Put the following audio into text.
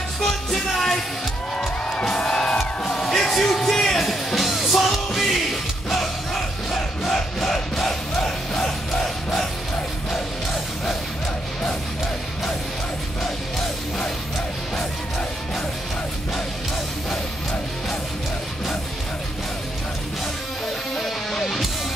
Fun tonight. If you did, follow me.